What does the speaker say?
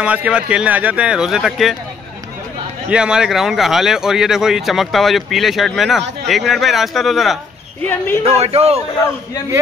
नमाज के बाद खेलने आ जाते हैं रोज़े तक के। ये हमारे ग्राउंड का हाल है। और ये देखो ये चमकता हुआ जो पीले शर्ट में ना, एक मिनट भाई रास्ता दो जरा।